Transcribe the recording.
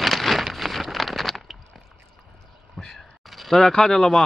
大家看见了吗？